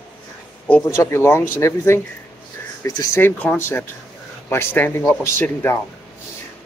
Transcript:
Opens up your lungs and everything. It's the same concept by standing up or sitting down.